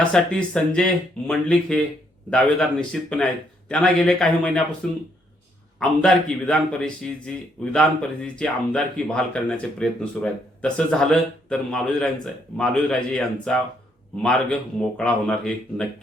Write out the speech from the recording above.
त्यासाठी संजय मंडलिक हे दावेदार निश्चितपणे आहेत. त्यांना गेले काही महिन्यापासून आमदारकी, विधान परिषदेची आमदारकी बहाल करण्याचे प्रयत्न सुरू आहेत. तसं झालं तर मालोजीराजे यांचा मार्ग मोकळा होणार हे नक्की.